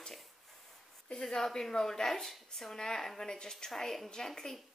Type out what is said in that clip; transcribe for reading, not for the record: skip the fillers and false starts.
This has all been rolled out, so now I'm going to just try and gently